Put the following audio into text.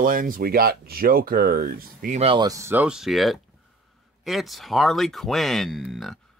Villains, we got Joker's female associate. It's Harley Quinn.